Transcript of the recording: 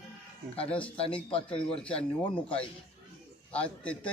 कारण स्थानिक पातळीवरच्या निवडणुका आहेत आज. तेथे.